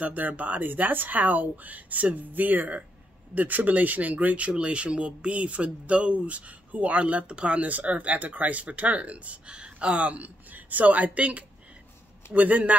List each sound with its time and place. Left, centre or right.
0.0 s speech: right
9.5 s speech: right